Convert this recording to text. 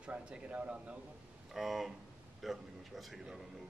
Try to take it out on Nova? Definitely gonna try to take it out on Nova.